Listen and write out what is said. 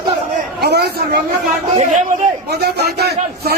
आम्हाला सर्वांना मारतोय. हे घे मध्ये. माझ्या मारताय.